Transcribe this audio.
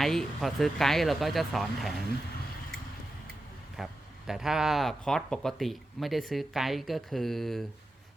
ด์พอซื้อไกด์เราก็จะสอนแถม ครับแต่ถ้าคอร์สปกติไม่ได้ซื้อไกด์ก็คือ